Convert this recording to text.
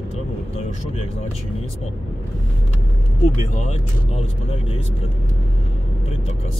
Trenutno još uvijek, znači, nismo u Bihaću, ali smo negdje ispred pritoka.